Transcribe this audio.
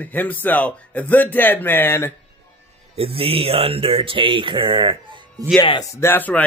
Himself, the dead man, The Undertaker. Yes, that's right.